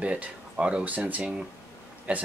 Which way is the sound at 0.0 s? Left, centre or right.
Centre.